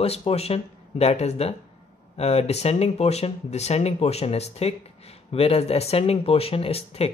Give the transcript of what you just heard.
First portion, that is the descending portion. Descending portion is thick, whereas the ascending portion is thick.